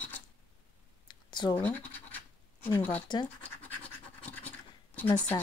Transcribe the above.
Tesouro, lingote, maçã.